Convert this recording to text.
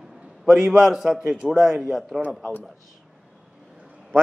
પરિવાર સાથે જોડાયેલી આ ત્રણ ભાવના છે.